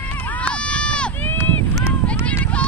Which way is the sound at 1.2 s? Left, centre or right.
Left.